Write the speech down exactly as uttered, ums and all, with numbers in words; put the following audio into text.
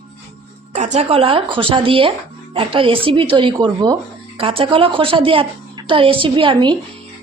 কাঁচা কলার খোসা দিয়ে একটা রেসিপি তৈরি করব। কাঁচা কলা খোসা দিয়ে একটা রেসিপি আমি।